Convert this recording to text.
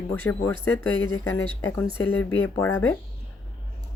বসে পড়ছে। তো এই যেখানে এখন ছেলের বিয়ে পড়াবে।